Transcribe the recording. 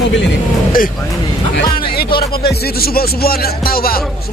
Mobil ini. Mana itu orang pom bensin itu semua tahu, Bang.